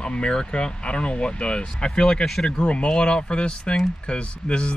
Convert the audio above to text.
America, I don't know what does. I feel like I should have grew a mullet out for this thing, because this is